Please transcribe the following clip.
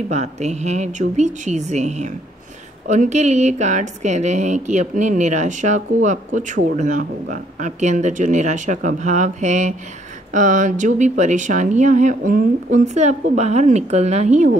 बातें हैं, जो भी चीज़ें हैं, उनके लिए कार्ड्स कह रहे हैं कि अपनी निराशा को आपको छोड़ना होगा। आपके अंदर जो निराशा का भाव है, जो भी परेशानियां हैं, उनसे आपको बाहर निकलना ही होगा।